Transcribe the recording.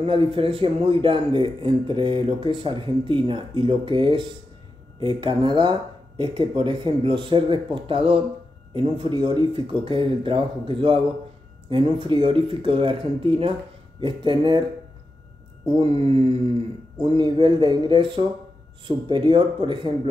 Una diferencia muy grande entre lo que es Argentina y lo que es Canadá es que, por ejemplo, ser repostador en un frigorífico, que es el trabajo que yo hago, en un frigorífico de Argentina, es tener un nivel de ingreso superior, por ejemplo,